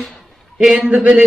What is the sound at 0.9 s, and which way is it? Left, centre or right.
Speech, centre.